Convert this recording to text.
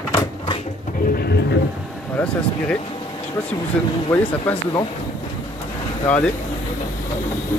Voilà, c'est aspiré. Je sais pas si vous voyez, ça passe dedans. Regardez.